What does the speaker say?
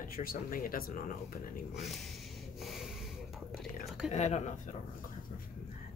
Or something, it doesn't want to open anymore. Poor buddy. Look at And I don't know if it'll recover from that.